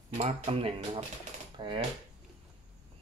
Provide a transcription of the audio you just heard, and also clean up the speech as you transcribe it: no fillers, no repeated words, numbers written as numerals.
มาร์กตำแหน่งนะครับ แผล